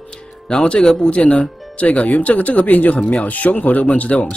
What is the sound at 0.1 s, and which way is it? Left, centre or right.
Music, left.